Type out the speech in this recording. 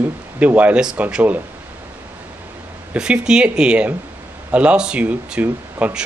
The wireless controller. The 58AM allows you to control.